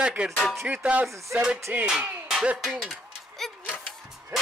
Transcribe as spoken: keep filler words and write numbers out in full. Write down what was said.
Seconds to two thousand seventeen. fifteen.